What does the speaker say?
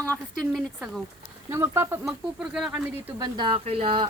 Mga 15 minutes ago. Nang magpupurga na kami dito banda kila.